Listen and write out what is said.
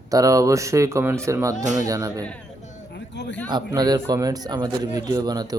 তারা অবশ্যই কমেন্টসের মাধ্যমে জানাবেন। আপনাদের কমেন্টস আমাদের ভিডিও বানাতে।